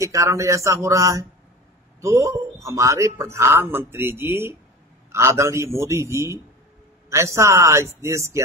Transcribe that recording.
के कारण ऐसा हो रहा है। तो हमारे प्रधानमंत्री जी आदरणीय मोदी जी ऐसा इस देश के।